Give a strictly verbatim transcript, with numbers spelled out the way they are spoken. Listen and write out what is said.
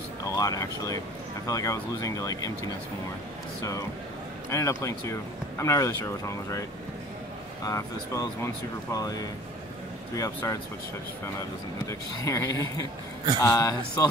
A lot, actually. I felt like I was losing to like emptiness more, so I ended up playing two. I'm not really sure which one was right. Uh, for the spells, one Super Poly, three Upstarts, which I just found out isn't in the dictionary. uh, Soul.